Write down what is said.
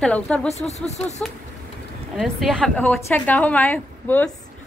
لو طار، بص بص بص بص، أنا لسه يا حبيبي هو اتشجع اهو معايا، بص.